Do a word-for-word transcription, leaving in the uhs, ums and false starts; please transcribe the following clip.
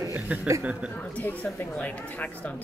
Take something like tax on.